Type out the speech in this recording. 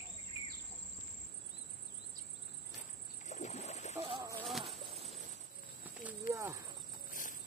Iya.